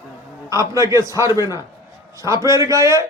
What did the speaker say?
আপনাকে ছাড়বে না। সাপের গায়ে।